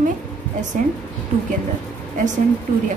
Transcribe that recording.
में SN2 के अंदर, SN2 reaction.